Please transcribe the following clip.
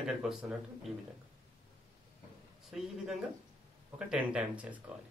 దగ్గరికి వస్తున్నట్టు ఈ విధంగా. సో ఈ విధంగా ఒక 10 టైమ్స్ చేసుకోవాలి.